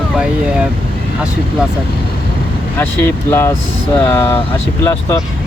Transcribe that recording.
ভাই 80 প্লাস আর কি। 80 plus, 80 plus তো।